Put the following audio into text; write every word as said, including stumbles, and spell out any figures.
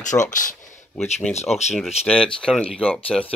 Nitrox, which means oxygen-rich air. It's currently got uh,